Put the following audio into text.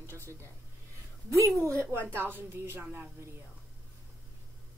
Just a day. We will hit 1,000 views on that video.